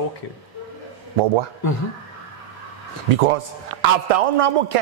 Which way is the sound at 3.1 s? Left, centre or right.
Right.